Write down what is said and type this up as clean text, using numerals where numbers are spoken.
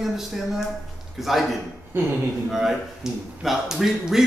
Understand that? Because I didn't. All right. Now, read.